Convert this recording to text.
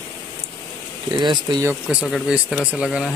ठीक है, तो योक के सॉकेट को इस तरह से लगाना है।